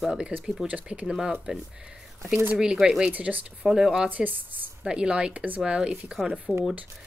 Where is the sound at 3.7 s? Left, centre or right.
Centre.